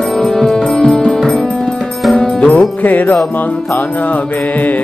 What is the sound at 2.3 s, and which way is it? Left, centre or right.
Music, left.